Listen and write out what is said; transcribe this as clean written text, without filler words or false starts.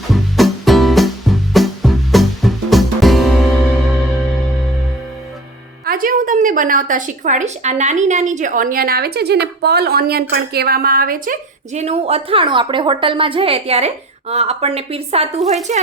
આજે હું તમને બનાવતા શીખવાડીશ આ નાની નાની જે ઓનિયન આવે છે, જેને પર્લ ઓનિયન પણ કહેવામાં આવે છે, જેનું અથાણું આપણે હોટલમાં જઈએ ત્યારે આપણને પીરસાતું હોય છે.